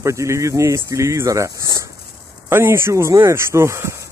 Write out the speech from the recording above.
По телевидению, из телевизора. Они еще узнают, что...